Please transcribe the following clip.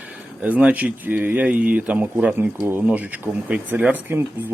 Значить, я її там акуратненько ножичком канцелярським.